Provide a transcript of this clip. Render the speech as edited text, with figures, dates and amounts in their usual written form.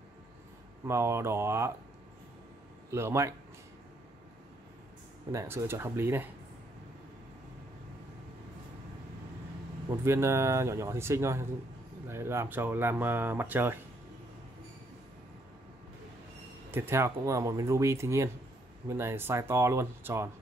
Màu đỏ lửa mạnh. Cái này sự lựa chọn hợp lý này. Một viên nhỏ nhỏ thì xinh thôi. Đấy, làm trầu làm mặt trời. Tiếp theo cũng là một viên ruby thiên nhiên. Viên này size to luôn, tròn.